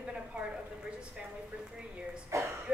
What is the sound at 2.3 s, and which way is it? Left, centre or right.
Speech, right.